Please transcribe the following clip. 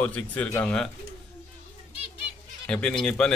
ஒரு சிக்ஸ் இருக்காங்க. எப்படி நீங்கள் இப்போ?